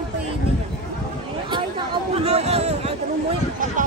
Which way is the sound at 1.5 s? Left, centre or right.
Centre.